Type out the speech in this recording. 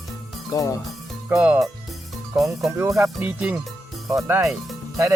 ก็ ก็ของพี่อูครับดีจริงถอดได้ใช้ได้